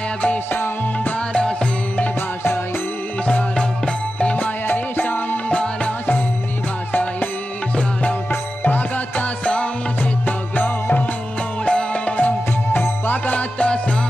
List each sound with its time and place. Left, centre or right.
0.5 s music: left
1.1 s music: centre
3.5 s music: left
4.6 s music: left
5.5 s music: left
6.9 s music: left
7.7 s music: left
11.6 s music: left
12.7 s music: left
13.2 s music: left